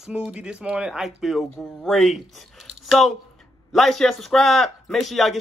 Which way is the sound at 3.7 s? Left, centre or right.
Centre.